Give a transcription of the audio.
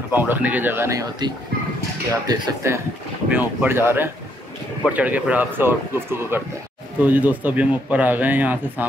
पाँव रखने की जगह नहीं होती। ये आप देख सकते हैं। अभी हम ऊपर जा रहे हैं, ऊपर चढ़ के फिर आपसे और गुफ्तगू करते हैं। तो जी दोस्तों अभी हम ऊपर आ गए हैं। यहाँ से सामने।